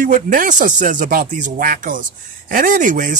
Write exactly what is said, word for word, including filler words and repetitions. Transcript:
What NASA says about these wackos. And anyways,